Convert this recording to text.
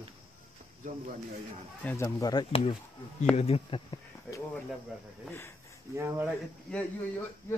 Jump गर्ने हो यहाँ। त्यहाँ जम्प गरेर यो दिउँ। ओभरल्याप गर्छ फेरि यहाँबाट यो।